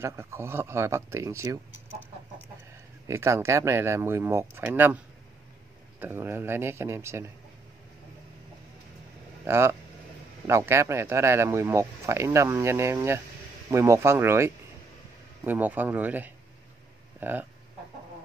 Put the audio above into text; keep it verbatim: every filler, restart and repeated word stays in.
Rất là khó, hơi bất tiện xíu. Thì cần cáp này là mười một phẩy năm. Tự lấy nét cho anh em xem này. Đó, đầu cáp này tới đây là mười một phẩy năm nha anh em nha. mười một phân rưỡi. mười một phân rưỡi đây. Đó.